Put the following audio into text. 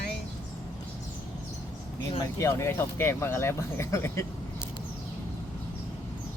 นี่มันเที่ยวนี่ก็ชอบแกล้งบ้างอะไรบ้างเลย